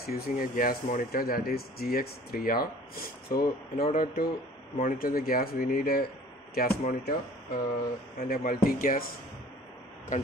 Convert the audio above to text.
Using a gas monitor, that is GX3R. So in order to monitor the gas, we need a gas monitor and a multi-gas.